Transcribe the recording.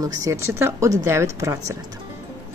Sirćeta od 9%.